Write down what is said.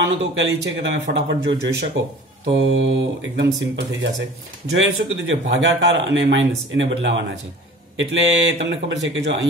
આનું તો ઉકેલ છે કે તમે ફટાફટ જો જોઈ શકો તો એકદમ સિમ્પલ થઈ જશે. જો એને શું કીધું છે, ભાગાકાર અને માઇનસ એને બદલાવાના છે. એટલે તમને ખબર છે કે જો.